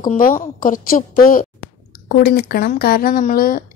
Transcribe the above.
നോക്കുമ്പോൾ കുറച്ച് ഉപ്പ് കൂടി നിൽക്കണം. കാരണം നമ്മൾ